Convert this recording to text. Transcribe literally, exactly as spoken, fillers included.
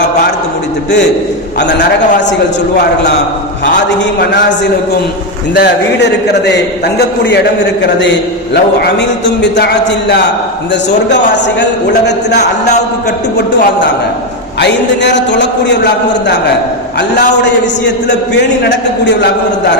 பார்த்து முடித்துட்டு அந்த நரகவாசிகள் சொல்வார்களாம், ஹாதிஹி மனாசிலுக்கும், இந்த வீடு இருக்கிறதே, தங்கக்கூடிய இடம் இருக்கிறதே, லவ் அமில்தும் பிதாஅத்தில்லா, இந்த சொர்க்கவாசிகள் உலகத்துல அல்லாஹ்வுக்கு கட்டுப்பட்டு வாழ்ந்தாங்க, ஐந்து நேரம் தொழக்கூடியவர்களாகவும் இருந்தாங்க, அல்லாஹ்வுடைய விஷயத்துல பேணி நடக்கக்கூடியவர்களாகவும் இருந்தார்கள்.